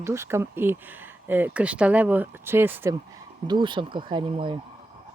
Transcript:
Душкам і кришталево чистим душам, кохані мої.